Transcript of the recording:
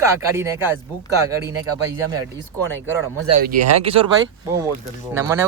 ભૂક્કા કાઢી નાખ્યા, ભૂક્કા કાઢી નાખ્યા ભાઈ. અમે ડિસ્કો નહીં કરો ને મજા આવી ગઈ હે કિશોરભાઈ? બહુ મોજ કરી, બહુ. ને મને.